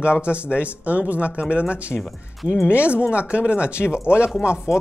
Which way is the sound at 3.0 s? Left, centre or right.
Left.